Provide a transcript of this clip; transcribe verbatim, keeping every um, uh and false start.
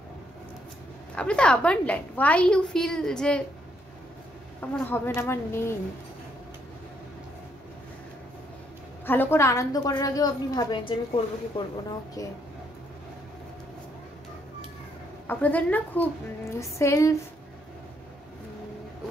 আপনি তো abundant, why you feel যে আমার হবে না, আমার নেই? ভালো করে আনন্দ করার আগেও আপনি ভাবেন যে আমি করবো কি করবো না। ওকে, আপনাদের না খুব সেলফ।